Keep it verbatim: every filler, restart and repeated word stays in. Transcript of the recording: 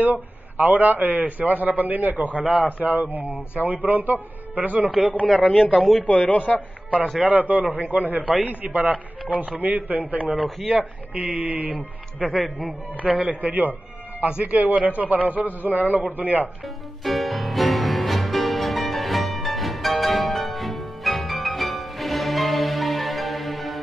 Ahora eh, se vaya la pandemia, que ojalá sea, sea muy pronto, pero eso nos quedó como una herramienta muy poderosa para llegar a todos los rincones del país y para consumir en tecnología y desde, desde el exterior. Así que bueno, eso para nosotros es una gran oportunidad.